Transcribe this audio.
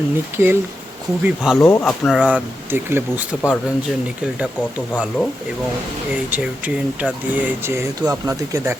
Nickel খুবই ভালো, আপনারা দেখলে বুঝতে পারবেন যে নিকেলটা কত ভালো। এবং এই ঢেউটিনটা দিয়ে যেহেতু আপনাদেরকে।